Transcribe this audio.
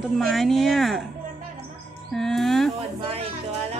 ต้นไม้เนี่ย ฮะ โอนมาอีกตัวแล้ว